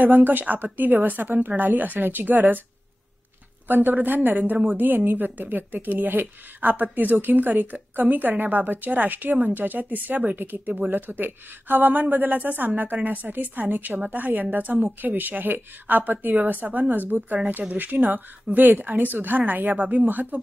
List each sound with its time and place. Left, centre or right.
0.0 s speech: right
3.6 s speech: right